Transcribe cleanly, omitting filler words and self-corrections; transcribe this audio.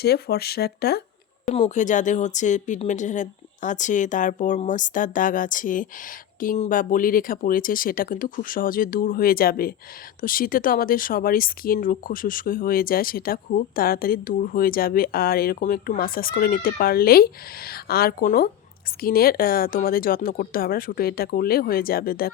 ফর্সা একটা মুখে যাদের হচ্ছে পিগমেন্টেশন আছে, তারপর মস্তার দাগ আছে কিংবা বলিরেখা পড়েছে, সেটা কিন্তু খুব সহজে দূর হয়ে যাবে। তো শীতে তো আমাদের সবারই স্কিন রুক্ষ শুষ্ক হয়ে যায়, সেটা খুব তাড়াতাড়ি দূর হয়ে যাবে। আর এরকম একটু মাসাজ করে নিতে পারলেই আর কোনো স্কিনের তোমাদের যত্ন করতে হবে না, শুধু এটা করলেই হয়ে যাবে। দেখো।